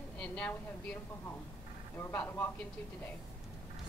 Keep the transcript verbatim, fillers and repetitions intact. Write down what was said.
And now we have a beautiful home that we're about to walk into today.